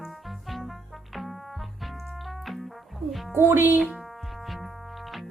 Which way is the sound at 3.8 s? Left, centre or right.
Centre.